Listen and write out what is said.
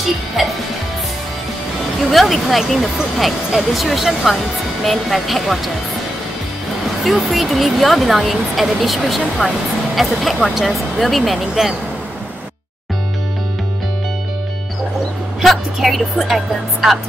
Prepared food packs. You will be collecting the food packs at distribution points manned by Packwatchers. Feel free to leave your belongings at the distribution points as the Packwatchers will be manning them. Help to carry the food items up to